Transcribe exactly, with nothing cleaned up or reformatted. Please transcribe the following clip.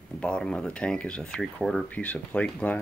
The bottom of the tank is a three-quarter piece of plate glass.